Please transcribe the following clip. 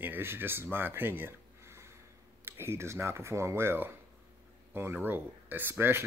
And this is just my opinion. He does not perform well on the road, especially.